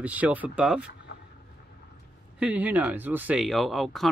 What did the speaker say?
A shelf above. Who knows? We'll see. I'll kind